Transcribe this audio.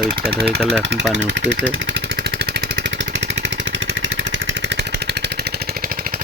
Start হয়ে গেল, এখন পানি উঠতেছে।